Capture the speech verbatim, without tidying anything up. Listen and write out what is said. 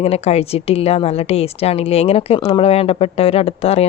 ഇങ്ങനെ കഴിച്ചിട്ടില്ല, നല്ല ടേസ്റ്റാണില്ലേ, ഇങ്ങനെയൊക്കെ നമ്മളെ വേണ്ടപ്പെട്ടവരടുത്ത് അറിയാൻ.